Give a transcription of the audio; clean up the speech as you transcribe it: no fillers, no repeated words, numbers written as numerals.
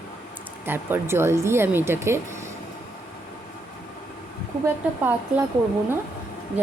তারপর জল দিয়ে আমি এটাকে খুব একটা পাতলা করব না।